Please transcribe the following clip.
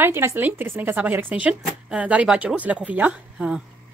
Hi፣ ጤና ይስጥልኝ። ትዕግስት ነኝ ከሳባ Hair Extension። ዛሬ ባጭሩ ስለ ኮፍያ።